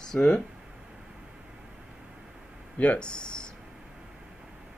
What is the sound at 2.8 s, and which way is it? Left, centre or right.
Speech, left.